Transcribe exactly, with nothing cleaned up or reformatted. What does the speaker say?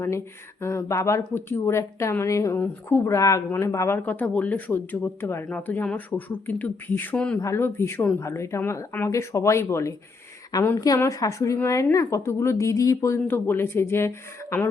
মানে বাবার প্রতি ওর একটা মানে খুব রাগ, মানে বাবার কথা বললে সহ্য করতে পারে না। অথচ আমার শ্বশুর কিন্তু ভীষণ ভালো, ভীষণ ভালো, এটা আমার আমাকে সবাই বলে। এমনকি আমার শাশুড়ি মায়ের না কতগুলো দিদি পর্যন্ত বলেছে যে আমার।